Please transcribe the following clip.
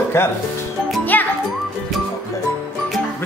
Cat? Yeah. Okay.